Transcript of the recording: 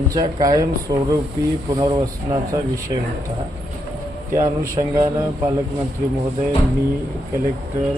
त्यांच्या कायमस्वरूपी पुनर्वसनाचा विषय होता. त्या अनुषंगानं पालकमंत्री महोदय, मी, कलेक्टर.